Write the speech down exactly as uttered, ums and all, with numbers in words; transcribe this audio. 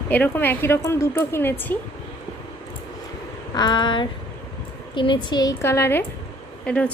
এরকম একই রকম দুটো কিনেছি। আর কিনেছি এই কালারের, এটা হচ্ছে।